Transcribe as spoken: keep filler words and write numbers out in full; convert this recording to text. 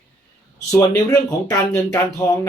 ส่วนในเรื่องของการเงินการทอง